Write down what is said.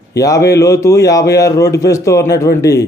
50 లోతు 56 రోడ్డు ఫేస్తో ఉన్నటువంటి.